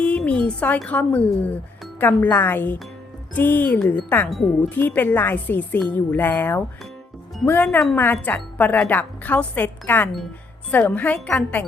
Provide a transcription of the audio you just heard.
ที่มีสร้อยข้อมือกำไล จี้หรือต่างหูที่เป็นลาย CC อยู่แล้ว เมื่อนำมาจัดประดับเข้าเซตกัน เสริมให้การแต่ง